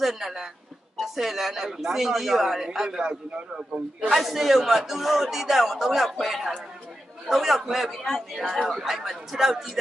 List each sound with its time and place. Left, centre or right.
0.0 s a man's voice: centre
3.7 s speech: right
4.1 s a man's voice: centre